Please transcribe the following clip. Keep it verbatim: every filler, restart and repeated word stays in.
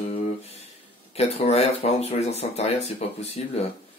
quatre-vingts hertz par exemple sur les enceintes arrière, c'est pas possible.